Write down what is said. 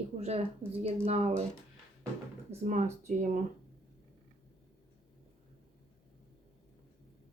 Їх вже з'єднали, змастюємо.